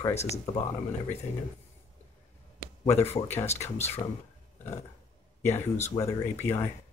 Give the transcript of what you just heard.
Prices at the bottom and everything, and weather forecast comes from Yahoo's weather API.